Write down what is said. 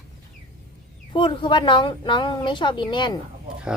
พูดคือว่าน้องน้องไม่ชอบดินแน่น ครับ